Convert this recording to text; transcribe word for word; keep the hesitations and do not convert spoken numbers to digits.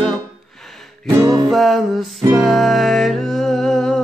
Up, you'll find the spider.